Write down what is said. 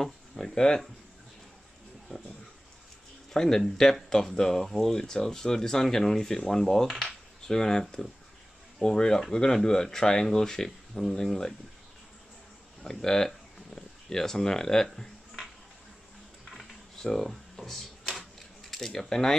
Like that. Find the depth of the hole itself. So this one can only fit one ball, so we're gonna have to over it up. We're gonna do a triangle shape, something like that. Yeah, something like that. So just take your penknife.